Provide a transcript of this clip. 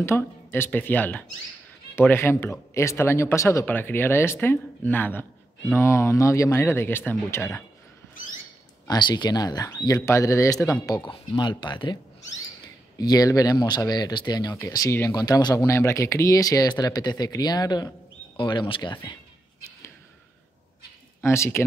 Especial. Por ejemplo, esta el año pasado para criar a este, nada. No había manera de que esta embuchara. Así que nada. Y el padre de este tampoco. Mal padre. Y él veremos a ver este año que si encontramos alguna hembra que críe, si a este le apetece criar, o veremos qué hace. Así que